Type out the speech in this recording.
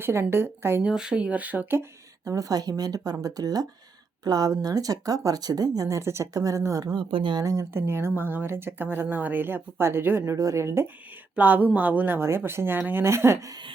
പക്ഷെ കഴിഞ്ഞ വർഷം ഈ വർഷമൊക്കെ നമ്മൾ ഫഹിമേന്റെ പറമ്പത്തിലുള്ള പ്ലാവിൽ നിന്നാണ് ചക്ക പറിച്ചത്. ഞാൻ നേരത്തെ ചക്കമരം എന്ന് പറഞ്ഞു. അപ്പോൾ ഞാനങ്ങനെ തന്നെയാണ് മാങ്ങമരം ചക്കമരം എന്നാണ് പറയൽ. അപ്പോൾ പലരും എന്നോട് പറയലുണ്ട് പ്ലാവ് മാവ് എന്നാണ് പറയുക. പക്ഷേ ഞാനങ്ങനെ